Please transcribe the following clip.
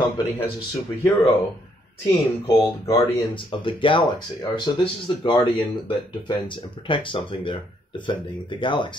Company has a superhero team called Guardians of the Galaxy. All right, so this is the guardian that defends and protects something. They're defending the galaxy.